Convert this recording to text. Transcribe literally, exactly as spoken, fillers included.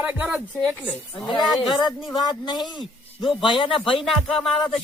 ગરજ છે એટલે. અરે આ ગરજની વાત નહીં, જો ભય અને ભય ના કામ આવે તો.